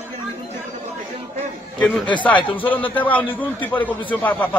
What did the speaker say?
Que no, exacto, nosotros no tenemos ningún tipo de construcción para.